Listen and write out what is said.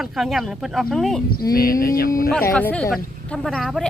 เขาย่ำแล้วเพิ่นออกทางนี้ แม่นได้หยังบ่ได้ บ่อนเขาซื้อ ธรรมดาบ่ได้